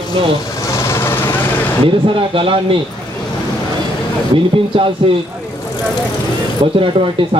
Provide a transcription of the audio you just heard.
నిరసన గళాన్ని వినిపించాల్సి వచ్చినటువంటి.